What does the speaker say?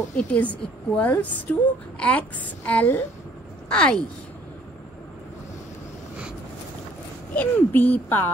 It is equals to XLI. In B part,